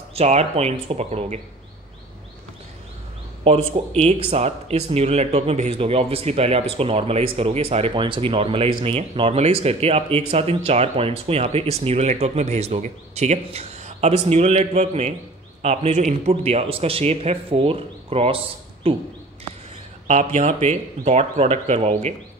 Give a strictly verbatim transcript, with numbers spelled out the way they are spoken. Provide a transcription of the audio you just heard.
चार पॉइंट्स को पकड़ोगे और उसको एक साथ इस न्यूरल नेटवर्क में भेज दोगे। ऑब्वियसली पहले आप इसको नॉर्मलाइज करोगे, सारे पॉइंट्स अभी नॉर्मलाइज नहीं है। नॉर्मलाइज करके आप एक साथ इन चार पॉइंट्स को यहाँ पे इस न्यूरल नेटवर्क में भेज दोगे, ठीक है। अब इस न्यूरल नेटवर्क में आपने जो इनपुट दिया उसका शेप है four cross two. आप यहाँ पे डॉट प्रोडक्ट करवाओगे।